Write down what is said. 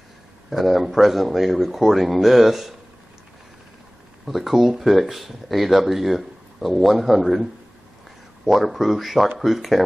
And I'm presently recording this with a Coolpix AW100 waterproof, shockproof camera.